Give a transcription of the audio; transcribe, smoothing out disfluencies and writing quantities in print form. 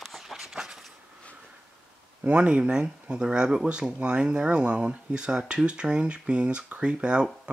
One evening, while the rabbit was lying there alone, he saw two strange beings creep out.